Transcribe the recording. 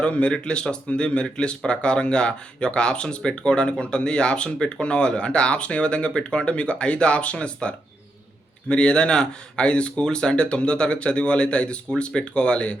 Merit list వస్తుంది. Merit list ప్రకారంగా ఈ యొక్క ఆప్షన్స్ పెట్టుకోవడానికి ఉంటుంది. ఈ ఆప్షన్ పెట్టుకున్న వాళ్ళు అంటే ఆప్షన్ ఏ విధంగా పెట్టుకోవాలంటే మీకు 5 ఆప్షన్లు ఇస్తారు. మీరు ఏదైనా 5 స్కూల్స్ అంటే 9వ తరగతి చదివే వాళ్ళైతే 5 స్కూల్స్ పెట్టుకోవాలి.